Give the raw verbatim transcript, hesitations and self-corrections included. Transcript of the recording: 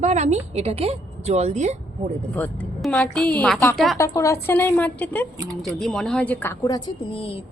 এবার আমি এটাকে জল দিয়ে ভরে দেবো। ভর্তি মাটি মাটিটা- কাকড় টাকড় আছে না এই মাটিতে? উম, যদি মনে হয় যে কাকড় আছে, তুমি।